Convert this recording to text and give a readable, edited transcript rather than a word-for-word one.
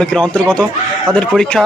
অন্তর্গত। তাদের পরীক্ষা।